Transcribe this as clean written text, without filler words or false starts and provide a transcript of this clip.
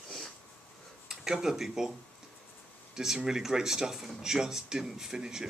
A couple of people did some really great stuff and just didn't finish it.